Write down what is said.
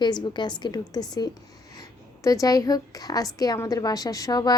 ফেসবুকে আজকে ঢুকতেছি। তো যাই হোক, আজকে আমাদের বাসার সবাই।